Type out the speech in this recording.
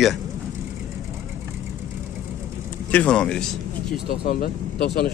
Telefon nomeringiz? 291 93.